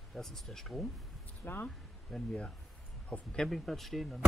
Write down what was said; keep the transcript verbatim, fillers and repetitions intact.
Das ist der Strom. Klar. Wenn wir auf dem Campingplatz stehen, dann